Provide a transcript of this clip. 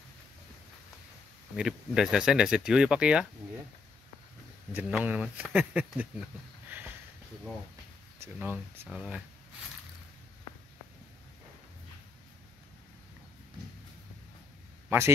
Mirip ndas-ndasan ndas dio ya pakai ya. Nggih. Jenong teman. Jenong. Jenong. Jenong salah. Masih.